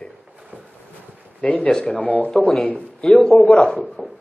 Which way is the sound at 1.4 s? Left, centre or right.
Left.